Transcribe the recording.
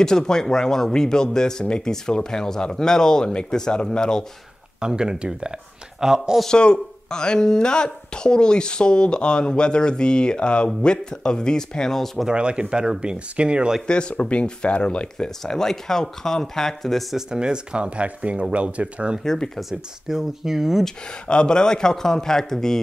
Get to the point where I want to rebuild this and make these filler panels out of metal and make this out of metal, I'm gonna do that. Also, I'm not totally sold on whether the width of these panels, whether I like it better being skinnier like this or being fatter like this. I like how compact this system is, compact being a relative term here because it's still huge, but I like how compact the